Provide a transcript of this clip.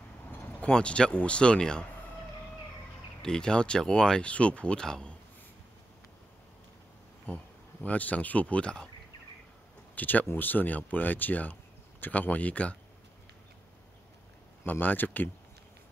看一只五色鸟伫遐食我的树葡萄。哦，我遐一丛树葡萄，一只五色鸟飞来食，食甲欢喜甲，慢慢接近。